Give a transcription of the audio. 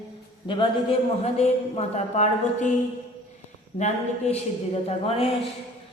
দেবাদিদেব মহাদেব, মাতা পার্বতী, ডান দিকে সিদ্ধিদাতা গণেশ।